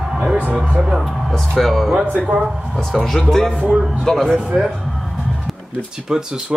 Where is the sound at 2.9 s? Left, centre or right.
Centre.